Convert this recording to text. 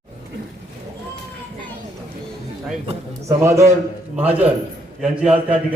समाधान महाजन यांची आज त्या ठिकाणी.